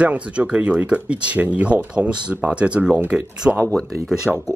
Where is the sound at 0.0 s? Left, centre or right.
Centre.